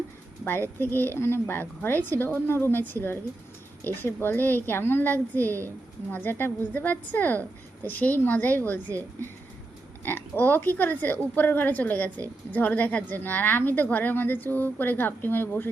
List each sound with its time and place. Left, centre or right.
0.8 s a woman's voice: left